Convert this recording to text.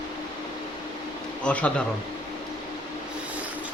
অসাধারণ।